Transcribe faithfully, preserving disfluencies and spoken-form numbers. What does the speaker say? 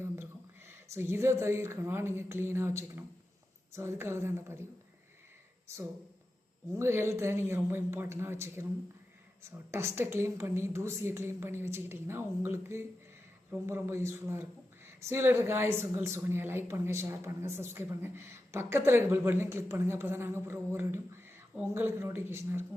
வந்திருக்கும். ஸோ இதை தவிர்க்கணும்னா நீங்கள் க்ளீனாக வச்சுக்கணும். ஸோ அதுக்காக தான் இந்த பதிவு. ஸோ உங்கள் ஹெல்த்தை நீங்கள் ரொம்ப இம்பார்ட்டண்ட்டாக வச்சுக்கணும். ஸோ டஸ்ட்டை க்ளீன் பண்ணி, தூசியை க்ளீன் பண்ணி வச்சுக்கிட்டிங்கன்னா உங்களுக்கு ரொம்ப ரொம்ப யூஸ்ஃபுல்லாக இருக்கும். சீலர் காய்ஸ், உங்கள் சுகன்யா. லைக் பண்ணுங்கள், ஷேர் பண்ணுங்கள், சப்ஸ்கிரைப் பண்ணுங்கள். பக்கத்தில் இருக்க பெல் பட்டனையும் கிளிக் பண்ணுங்கள். அப்போ தான் நாங்கள் போடுற ஒவ்வொரு வீடியும் உங்களுக்கு நோட்டிஃபிகேஷனாக இருக்கும்.